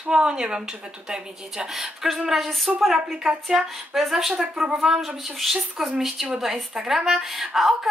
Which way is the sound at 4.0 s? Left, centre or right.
Centre.